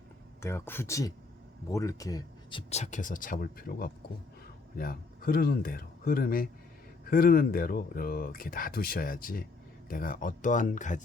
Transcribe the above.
내가 굳이 뭐를 이렇게 집착해서 잡을 필요가 없고 그냥 흐르는 대로, 흐름에 흐르는 대로 이렇게 놔두셔야지 내가 어떠한